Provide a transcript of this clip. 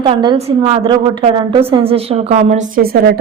Thandel cinema అదరగొట్టాడంటూ sensational comments చేశారట.